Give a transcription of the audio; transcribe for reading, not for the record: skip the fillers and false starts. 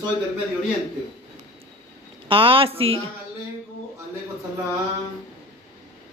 Soy del Medio Oriente. Ah, sí. Alejo, Alejo Tzalán.